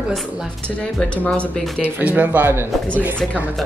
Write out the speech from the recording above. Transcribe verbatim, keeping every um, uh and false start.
Was left today, but tomorrow's a big day for him. He's been vibing. Because he gets to come with us.